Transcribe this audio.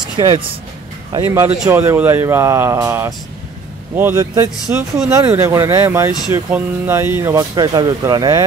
好きなやつ。はい、マルチョウでございます。もう絶対痛風になるよね、これね。毎週こんないいのばっかり食べよったらね。